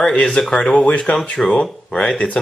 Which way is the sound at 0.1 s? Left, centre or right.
Left.